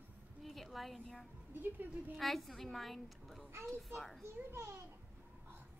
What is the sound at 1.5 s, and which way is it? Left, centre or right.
Speech, right.